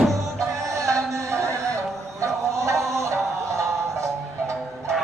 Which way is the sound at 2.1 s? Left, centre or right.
Right.